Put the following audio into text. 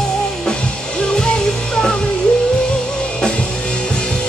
Away from you.